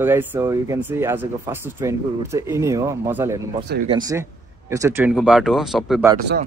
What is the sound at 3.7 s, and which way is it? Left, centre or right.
Speech, right.